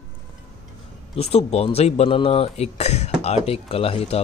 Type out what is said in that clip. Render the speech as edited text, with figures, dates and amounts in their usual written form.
दोस्तों बोनसाई बनाना एक आर्ट, एक कला है। तो।